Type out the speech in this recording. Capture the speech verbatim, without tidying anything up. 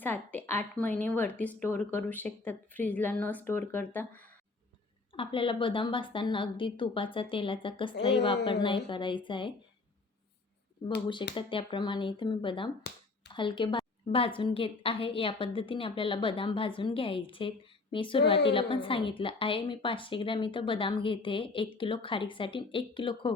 सात ते आठ महिने वरती स्टोअर करू शकतात, फ्रीजला न स्टोअर करता. आपल्याला बदाम भाजताना अगदी तुपाचा, तेलाचा कसलाही वापर नाही करायचा आहे. बघू शकता त्याप्रमाणे इथं मी बदाम हलके भा भाजून घेत आहे. या पद्धतीने आपल्याला बदाम भाजून घ्यायचे. मी सुरुवातीला पण सांगितलं आहे, मी पाचशे ग्रॅम इथं बदाम घेते, एक किलो खारीकसाठी एक किलो खोबरं.